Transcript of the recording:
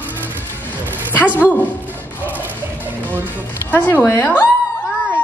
45. 45예요?